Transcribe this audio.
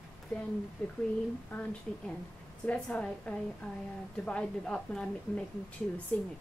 Then the green onto the end. So that's how I divided it up when I'm making two signatures.